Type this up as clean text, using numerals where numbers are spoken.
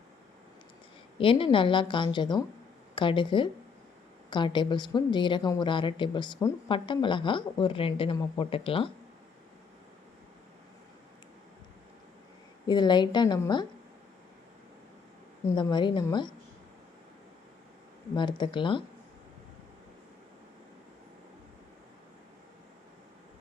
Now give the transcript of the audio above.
எண்ணெய் நல்லா காஞ்சதும் கடுகு 1/4 டேபிள் ஸ்பூன், ஜீரகம் ஒரு 1/2 டேபிள் ஸ்பூன், பட்டை மிளகாய் ஒரு 2 நம்ம போட்டுக்கலாம். இது லைட்டாக நம்ம இந்த மாதிரி நம்ம வறுத்துக்கலாம்.